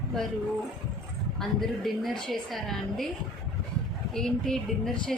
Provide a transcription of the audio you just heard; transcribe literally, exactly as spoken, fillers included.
బరువు. అందరూ డిన్నర్ చేశారా అండి? ఏంటి డిన్నర్?